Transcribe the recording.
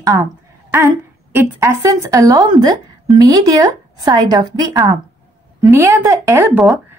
Arm and it ascends along the medial side of the arm. Near the elbow,